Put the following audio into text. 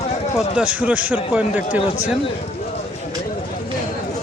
Padma Sureshwar point দেখতে পাচ্ছেন।